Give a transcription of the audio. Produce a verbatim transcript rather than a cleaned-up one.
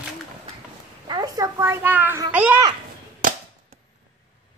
Ăn sô cô la hả? Ây da.